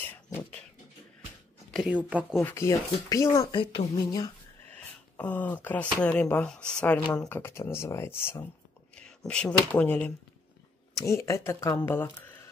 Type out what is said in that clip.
Вот. Три упаковки я купила. Это у меня красная рыба, сальмон, как это называется. В общем, вы поняли. И это камбала.